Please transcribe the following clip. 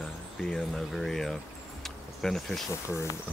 Being very beneficial for